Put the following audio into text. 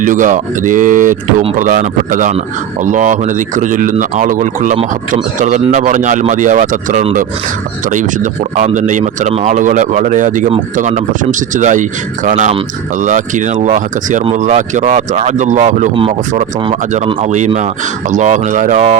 ചൊല്ലുക, ഇത് ഏറ്റവും പ്രധാനപ്പെട്ടതാണ്. അള്ളാഹുവിനെ ദിക്ർ ചൊല്ലുന്ന ആളുകൾക്കുള്ള മഹത്വം എത്ര തന്നെ പറഞ്ഞാലും മതിയാവാത്തത്ര ഉണ്ട്. അത്രയും വിശുദ്ധ ഖുർആൻ തന്നെയും അത്തരം ആളുകളെ വളരെയധികം മുക്തകണ്ഠം പ്രശംസിച്ചതായി കാണാം. അല്ലാക്കിരിൻ അല്ലാഹ കസീറൻ വദ്ദാകിറാത്ത് അഅദല്ലാഹു ലഹും മഗ്ഫിറത്തൻ വഅജ്റൻ അളീമ. അള്ളാഹുവിനെ ധാരാളം.